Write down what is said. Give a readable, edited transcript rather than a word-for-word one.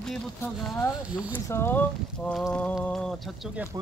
여기부터가 여기서 저쪽에.